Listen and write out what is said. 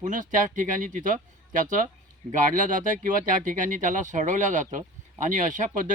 पुनः त्याच ठिकाणी तिथं त्याचं गाडलं जातं किंवा त्या ठिकाणी त्याला सडवलं जातं आणि अशा पद्धती.